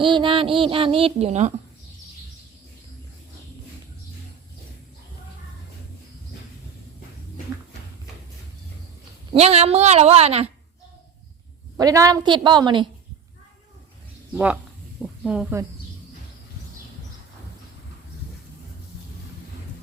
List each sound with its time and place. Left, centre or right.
0.0 s speech: centre
9.3 s speech: right
11.8 s a woman's voice: centre
14.3 s speech: centre